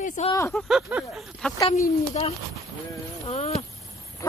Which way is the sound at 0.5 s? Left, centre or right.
Centre.